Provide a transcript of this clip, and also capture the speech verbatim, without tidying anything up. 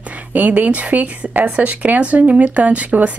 Identifique essas crenças limitantes que você